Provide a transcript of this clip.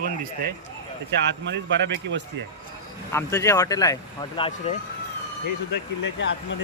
पण दिसतंय, त्याच्या आतमध्येच बऱ्यापैकी वस्ती आहे. आमचं जे हॉटेल आहे, हॉटेल आश्रय, हे सुद्धा किल्ल्याच्या आतमध्ये.